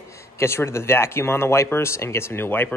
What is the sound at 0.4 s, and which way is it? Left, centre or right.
Speech, centre.